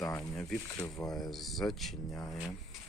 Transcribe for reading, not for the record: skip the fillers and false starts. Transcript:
Відкриває, зачиняє.